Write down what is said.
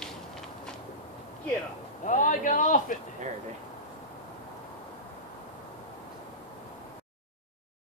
Get off. Oh, I got off it. There it is.